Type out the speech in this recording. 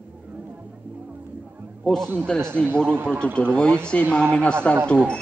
8 trestných bodů pro tuto dvojici. Máme na startu.